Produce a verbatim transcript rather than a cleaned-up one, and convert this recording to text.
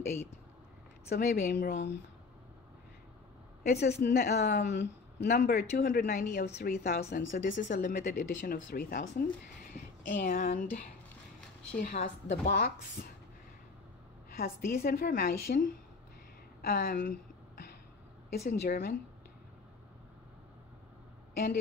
Eight. So maybe I'm wrong. It says um, number two hundred ninety of three thousand. So this is a limited edition of three thousand. And she has the box, has this information. Um, it's in German. And